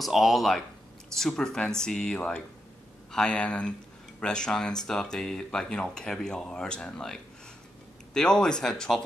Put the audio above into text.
It's all like super fancy, like high-end restaurant and stuff. They like, you know, caviars and like they always had truffle.